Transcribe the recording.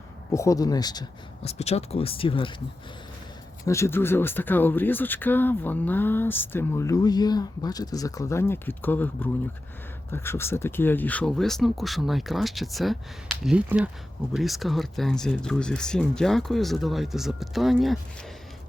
По ходу нижче. А спочатку ось ті верхні. Значить, друзі, ось така обрізочка, вона стимулює, бачите, закладання квіткових бруньок. Так що все-таки я дійшов висновку, що найкраще це літня обрізка гортензії. Друзі, всім дякую, задавайте запитання.